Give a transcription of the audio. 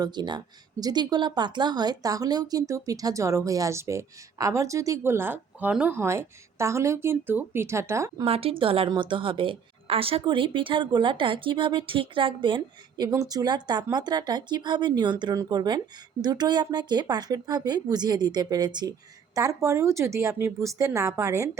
কিনা। যদি গোলা পাতলা হয় তাহলেও কিন্তু পিঠা জড়ো হয়ে আসবে, আবার যদি গোলা ঘন হয় তাহলেও কিন্তু পিঠাটা মাটির দলার মতো হবে। আশা করি পিঠার গোলাটা কিভাবে ঠিক রাখবেন এবং চুলার তাপমাত্রাটা কিভাবে নিয়ন্ত্রণ করবেন দুটোই আপনাকে পারফেক্টভাবে বুঝিয়ে দিতে পেরেছি। তারপরেও যদি আপনি বুঝতে না পারেন।